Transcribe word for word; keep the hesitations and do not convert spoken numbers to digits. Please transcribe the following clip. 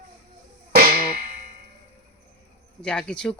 তো যা কিছু।